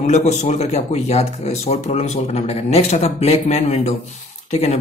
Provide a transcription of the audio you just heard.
को सोल्व करके आपको याद प्रॉब्लम सोल्व करना पड़ेगा। नेक्स्ट आता है ब्लैकमैन विंडो, ठीक है ना।